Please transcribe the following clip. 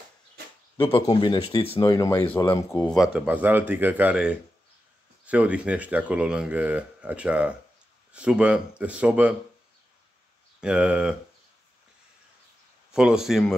După cum bine știți, noi nu mai izolăm cu vată bazaltică care se odihnește acolo lângă acea sobă. Folosim